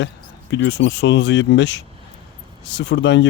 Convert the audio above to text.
Biliyorsunuz son hızı 25. Sıfırdan.